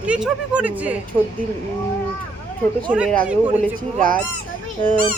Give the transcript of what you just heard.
কি ছবি করেছে? মানে ছর্দির ছোটো ছেলের আগেও বলেছি রাজ।